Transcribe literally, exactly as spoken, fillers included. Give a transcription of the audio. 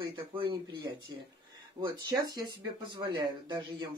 И такое неприятие. Вот, сейчас я себе позволяю, даже ем.